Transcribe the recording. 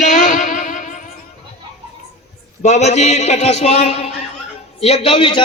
बाबाजी कटासवान एक गाव.